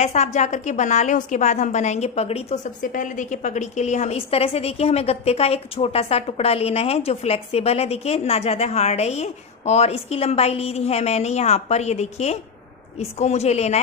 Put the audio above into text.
ऐसा आप जा करके बना लें। उसके बाद हम बनाएंगे पगड़ी। तो सबसे पहले देखिए पगड़ी के लिए हम इस तरह से देखिए हमें गत्ते का एक छोटा सा टुकड़ा लेना है जो फ्लेक्सिबल है, देखिए ना ज़्यादा हार्ड है ये। और इसकी लंबाई ली है मैंने यहाँ पर, ये देखिए इसको मुझे लेना है।